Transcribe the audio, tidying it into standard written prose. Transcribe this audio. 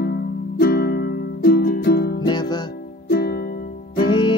Never.